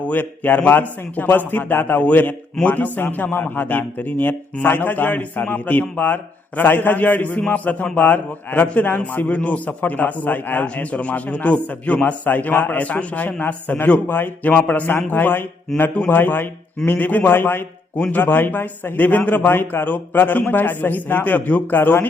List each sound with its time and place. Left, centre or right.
0.0 s a man's voice: left